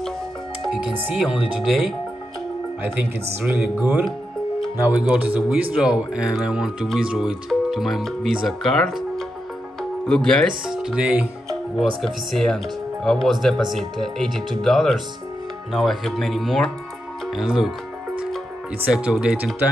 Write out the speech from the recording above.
You can see only today. I think it's really good. Now we go to the withdraw and I want to withdraw it to my Visa card. Look guys, today was coefficient, was deposit $82. Now I have many more. And look, it's actual date and time.